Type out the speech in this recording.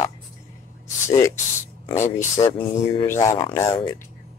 6, maybe 7 years. I don't know. It